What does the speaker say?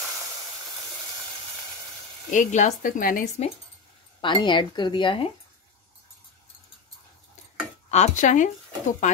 एक ग्लास तक मैंने इसमें पानी ऐड कर दिया है। आप चाहें तो पानी।